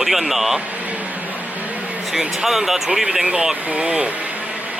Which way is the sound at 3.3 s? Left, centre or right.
Right.